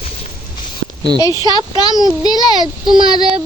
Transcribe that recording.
এই সাপ কামড় দিলে তোমার।